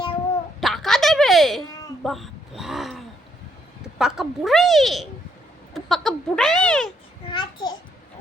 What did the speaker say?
টাকা দেবে? বাবা, তো পাকা বুড়ি, তো পাকা বুড়ি।